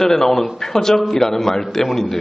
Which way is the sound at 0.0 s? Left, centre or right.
Centre.